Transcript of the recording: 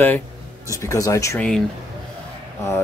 Just because I train